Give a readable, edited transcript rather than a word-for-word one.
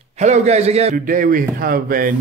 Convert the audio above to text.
Hello guys again. Today we have a